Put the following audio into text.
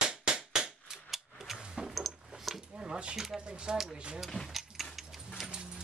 Yeah, let's shoot that thing sideways now.